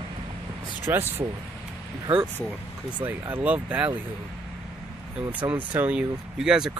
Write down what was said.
Stressful and hurtful, because like I love Ballyhoo, and when someone's telling you, you guys are